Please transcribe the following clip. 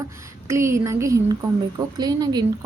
ಕ್ಲೀನಾಗಿ ಹಿಂಡ್ಕೊಬೇಕು. ಕ್ಲೀನಾಗಿ.